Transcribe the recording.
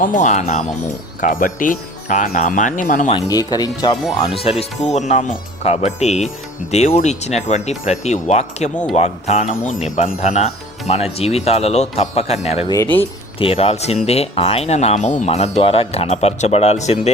ఆ నామము. కాబట్టి ఆ నామాన్ని మనం అంగీకరించాము, అనుసరిస్తూ ఉన్నాము. కాబట్టి దేవుడు ఇచ్చినటువంటి ప్రతి వాక్యము, వాగ్దానము, నిబంధన మన జీవితాలలో తప్పక నెరవేరి తీరాల్సిందే. ఆయన నామము మన ద్వారా ఘనపరచబడాల్సిందే.